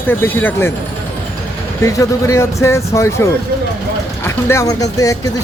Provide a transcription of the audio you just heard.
বেশি রাখলেন, 300 দুগুণি হচ্ছে 600। আপনি আমার কাছ থেকে 1 কেজি।